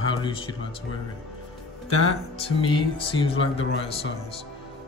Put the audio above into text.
How loose you'd like to wear it. That to me seems like the right size.